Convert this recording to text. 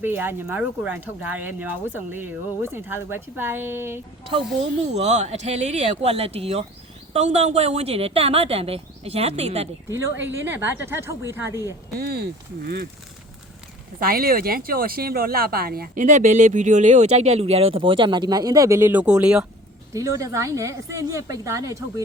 ပေးရညီမတို့ကိုယ်တိုင်ထုတ်ထားတဲ့မြန်မာဝတ်စုံလေးတွေကိုဝတ်ဆင်ထားလို့ပဲဖြစ်ပါတယ် ထုတ်ပိုးမှုရောအထည်လေးတွေရဲ့ quality ရော3000ခွဲဝန်းကျင်နဲ့တန်မတန်ပဲအရန်တည်တတ်တယ်ဒီလိုအိမ်လေးနဲ့ဗာတစ်ထပ်ထုတ်ပေးထားသေးရဲ့။ဒီဇိုင်းလေးကိုကျန်ကြော်ရှင်းပြီးတော့လှပနေရအင်းသက်ဘေးလေးဗီဒီယိုလေးကိုကြိုက်တဲ့လူတွေကတော့သဘောကျမှာဒီမှာအင်းသက်ဘေးလေး logo လေးရောဒီလိုဒီဇိုင်းနဲ့အစင်မြင့်ပိတ်သားနဲ့ချုပ်ပေး။